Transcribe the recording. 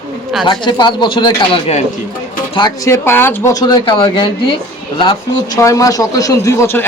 থাকছে 5 বছরের colour guarantee, থাকছে 5 বছরের কালার গ্যারান্টি, রাফু 6 মাস, অকেশন 2 বছর।